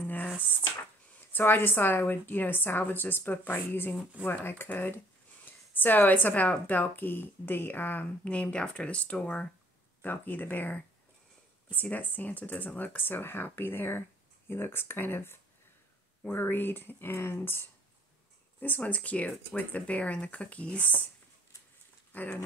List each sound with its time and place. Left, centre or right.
0.0 s a sound: left
1.3 s speech: left; by 9.5 s centre
10.0 s speech: left
18.6 s speech: left
22.1 s speech: left